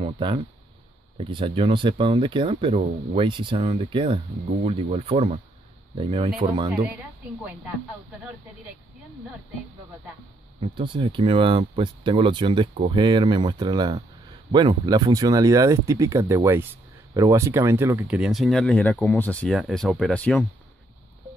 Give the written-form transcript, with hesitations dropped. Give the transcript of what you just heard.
Tal, que quizás yo no sepa dónde quedan, pero Waze sí sabe dónde queda, Google de igual forma. De ahí me va informando. Carrera 50, Autonorte, dirección norte, Bogotá. Entonces aquí me va, pues tengo la opción de escoger, me muestra las funcionalidades típicas de Waze. Pero básicamente lo que quería enseñarles era cómo se hacía esa operación.